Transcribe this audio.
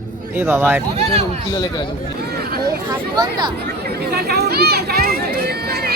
এ বাবা, উকিলা লেখা আছে।